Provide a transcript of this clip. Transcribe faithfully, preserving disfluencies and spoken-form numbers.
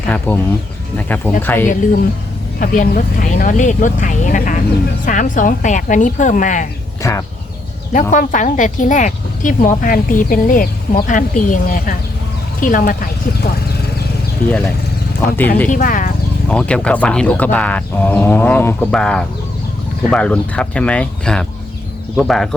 ครับผมนะครับผมใคร แล้วก็อย่าลืมทะเบียนรถไถเนาะเลขรถไถนะคะ อืม สามสองแปดวันนี้เพิ่มมา ครับ แล้วความฝันตั้งแต่ที่แรกที่หมอพานตีเป็นเลข หมอพานตียังไงคะที่เรามาถ่ายคลิปก่อน ที่อะไร อ๋อตีเลข ความฝันที่ว่า อ๋อเกี่ยวกับฝันเห็นอุกกาบาต อ๋ออุกกาบาตอุกกาบาตหล่นทับใช่ไหม ครับ อุกกาบาตก็